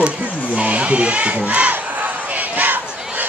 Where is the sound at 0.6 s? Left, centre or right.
Right.